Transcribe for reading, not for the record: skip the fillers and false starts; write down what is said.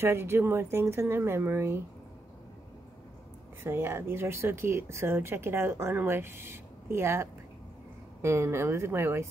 Try to do more things in their memory. So yeah, these are so cute. So check it out on Wish, the app. And I'm losing my voice.